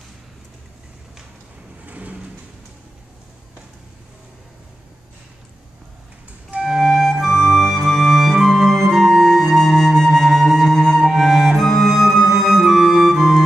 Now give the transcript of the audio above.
(no speech)